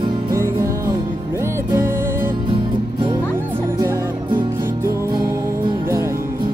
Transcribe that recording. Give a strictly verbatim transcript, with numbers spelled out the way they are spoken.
笑顔に触れて僕の熱が吹き飛んだらいい。